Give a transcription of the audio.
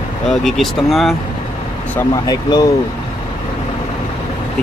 Gigi setengah sama high low.